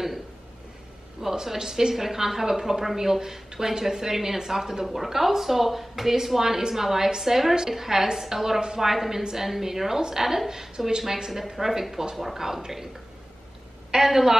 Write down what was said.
Well, so I just physically can't have a proper meal 20 or 30 minutes after the workout. So this one is my lifesaver. It has a lot of vitamins and minerals added, so which makes it a perfect post-workout drink. And the last